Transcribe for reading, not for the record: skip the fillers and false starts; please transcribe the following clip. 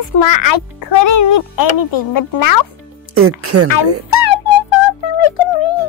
Small, I couldn't read anything, but now I'm ᱮᱠᱷᱮᱱ ᱨᱮᱫ᱾ 5 years old, now I can read.